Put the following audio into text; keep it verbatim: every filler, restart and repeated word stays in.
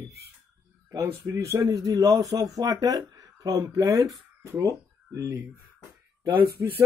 Transpiration is the loss of water from plants through leaf. Transpiration.